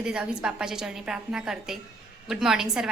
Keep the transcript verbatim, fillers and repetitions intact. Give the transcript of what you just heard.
जाऊ हीच बाप्पाच्या चरणी प्रार्थना करते. गुड मॉर्निंग सर्वांना.